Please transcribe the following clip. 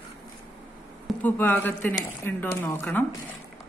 ഉപ്പ് പാകത്തിന് ഉണ്ടോ നോക്കണം.